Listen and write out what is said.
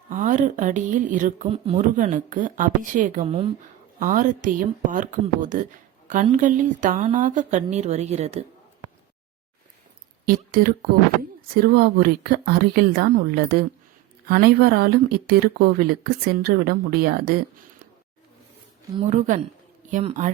6 அடியில் இருக்கும் முருகனுக்கு அபிஷேகமும் ஆரத்தியும் பார்க்கும்போது கண்களில் தானாக கண்ணீர் வருகிறது. இத்திருக்கோவில் சிறுவாபுரிக்கு அருகில்தான் உள்ளது. அனைவராலும் இத்திருக்கோவிலுக்கு சென்றுவிட முடியாது. முருகன் எம்.